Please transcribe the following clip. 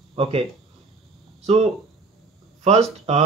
Okay, so first